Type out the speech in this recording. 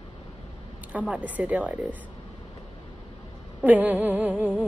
I'm about to sit there like this.